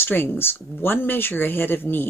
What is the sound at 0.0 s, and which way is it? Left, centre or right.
Speech, left.